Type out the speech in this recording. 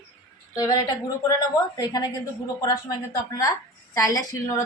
তো এবার এটা গুঁড়ো করে নেবো। তো এখানে কিন্তু গুঁড়ো করার সময় কিন্তু আপনারা চাইলে শিলনোড়া।